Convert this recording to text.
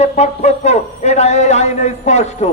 পার্থক্য এটা এই আইনে স্পষ্ট।